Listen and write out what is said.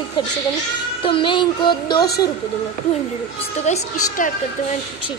खरीद सकेंगे। तो मैं इनको 200 रुपये दूंगा, 200 रुपीज़। तो गाइस स्टार्ट करते हैं।